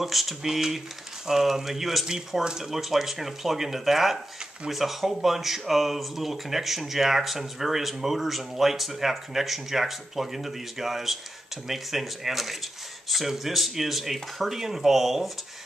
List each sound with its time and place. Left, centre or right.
0.0 s speech: centre